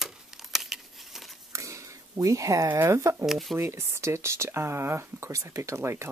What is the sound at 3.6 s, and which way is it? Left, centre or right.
Speech, right.